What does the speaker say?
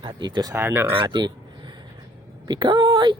At ito sana ang ating pikoy.